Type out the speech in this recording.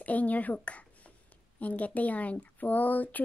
In your hook and get the yarn. Pull through.